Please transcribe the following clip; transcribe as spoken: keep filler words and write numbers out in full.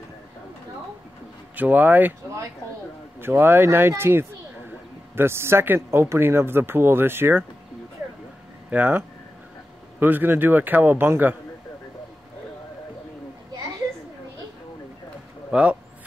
No. July? July cold. July nineteenth. The second opening of the pool this year. Yeah. Who's gonna do a cowabunga? Yes, me. Well,